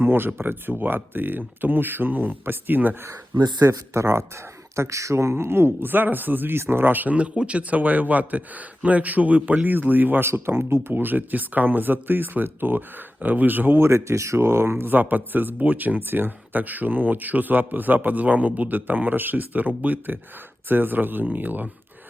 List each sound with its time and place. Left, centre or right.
0.0 s speech: right
3.7 s speech: right
4.8 s speech: right
6.6 s speech: right
7.2 s speech: right
10.2 s speech: right
13.7 s speech: right